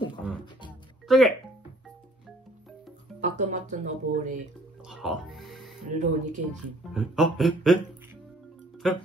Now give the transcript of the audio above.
うん。次。幕末の亡霊。は？るろうに剣心。え、あ、え、え、え。